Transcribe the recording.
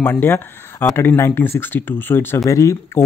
Mandya, started in 1962. So it's a very